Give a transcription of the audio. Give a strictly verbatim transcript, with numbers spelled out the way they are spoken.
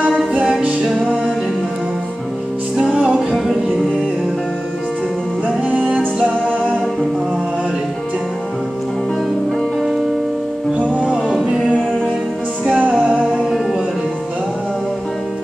Reflection in the snow-covered hills till the landslide brought it down. Oh, mirror in the sky, what is love?